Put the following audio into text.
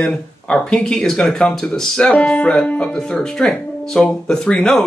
Our pinky is going to come to the 7th fret of the third string. So the three notes.